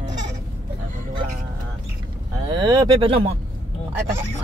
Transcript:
Peb peb noj mov.